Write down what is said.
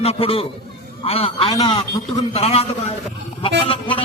ఆయన పుట్టుకున్న తర్వాత మొక్కలకు కూడా.